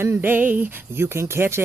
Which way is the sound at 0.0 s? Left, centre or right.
Right.